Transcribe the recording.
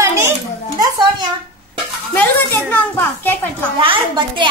இந்த சோனியா மெழுகுவர்த்தி எடுத்துன்னு வாங்கப்பா, கேக் வெட்டலாம். யாருக்கு பர்த்டே?